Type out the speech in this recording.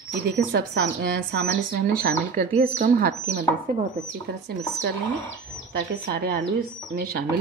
ये देखिए सब सामान इसमें हमने शामिल कर दिया। इसको हम हाथ की मदद से बहुत अच्छी तरह से मिक्स कर लेंगे ताकि सारे आलू इसमें शामिल।